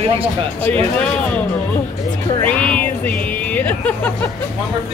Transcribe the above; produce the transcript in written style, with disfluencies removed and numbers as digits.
These cuts. I know. It's crazy.